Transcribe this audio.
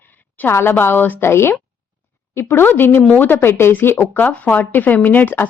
చాలా బాగా వస్తాయి. ఇప్పుడు దీన్ని మూత పెట్టేసి ఒక 45 మినిట్స్.